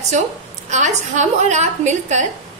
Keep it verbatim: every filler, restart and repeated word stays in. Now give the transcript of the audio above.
बच्चों, आज हम और आप मिलकर।